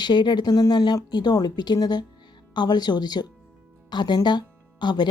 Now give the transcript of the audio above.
ഇഷയുടെ അടുത്തു നിന്നെല്ലാം ഇത് ഒളിപ്പിക്കുന്നത്? അവൾ ചോദിച്ചു. അതെന്താ, അവർ